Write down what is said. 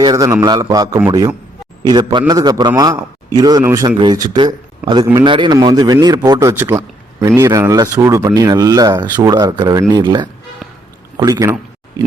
நம்மளால் பார்க்க முடியும். இதை பண்ணதுக்கப்புறமா 20 நிமிஷம் கழிச்சுட்டு அதுக்கு முன்னாடி நம்ம வந்து வெந்நீர் போட்டு வச்சுக்கலாம். வெந்நீரை நல்லா சூடு பண்ணி நல்லா சூடாக இருக்கிற வெந்நீரில் குளிக்கணும்.